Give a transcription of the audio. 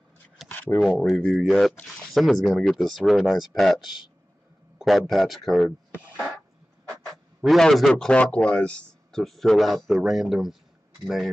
We won't review yet. Somebody's going to get this really nice patch, quad patch card. We always go clockwise to fill out the random name.